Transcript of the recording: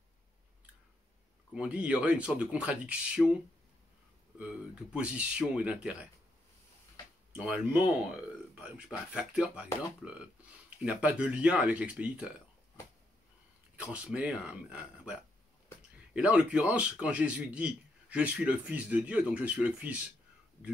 Comme on dit, il y aurait une sorte de contradiction de position et d'intérêt. Normalement, par exemple, je sais pas, un facteur, par exemple, il n'a pas de lien avec l'expéditeur. Il transmet un voilà. Et là, en l'occurrence, quand Jésus dit « Je suis le Fils de Dieu », donc je suis le Fils